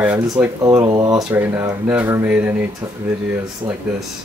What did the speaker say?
I'm just like a little lost right now. I've never made any videos like this.